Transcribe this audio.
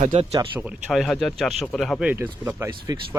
6400 করে, 6400 করে হবে এই ড্রেসগুলো প্রাইস ফিক্সড।